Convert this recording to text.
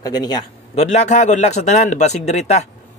Kaganiha. Good luck ha, good luck sa tanan, basig dirita.